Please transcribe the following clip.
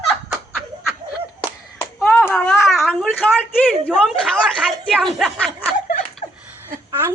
ও বাবা, আঙুর খাওয়ার কি জম খাবার খাচ্ছি আমরা।